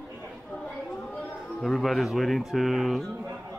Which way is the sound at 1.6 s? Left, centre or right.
Centre.